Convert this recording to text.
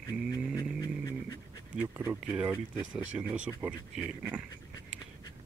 Yo creo que ahorita está haciendo eso porque.